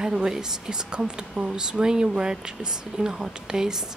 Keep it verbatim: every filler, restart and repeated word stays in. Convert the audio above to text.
Lightweight, it's comfortable when you wear it in hot days.